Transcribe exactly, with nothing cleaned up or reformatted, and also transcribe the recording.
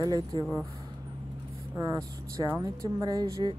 В социалните мрежи.